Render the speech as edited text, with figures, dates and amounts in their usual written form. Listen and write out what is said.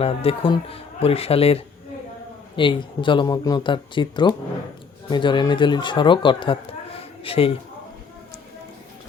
দেখুন বরিশালের এই জলমগ্নতার চিত্র, major M A Jalil সড়ক, অর্থাৎ সেই।